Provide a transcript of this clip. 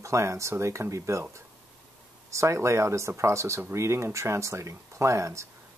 Plans so they can be built. Site layout is the process of reading and translating plans.